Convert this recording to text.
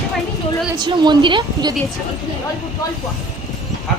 পাইনি, চলে গেছিলো মন্দিরে, পুজো দিয়েছে। অল্প অল্প অল্প।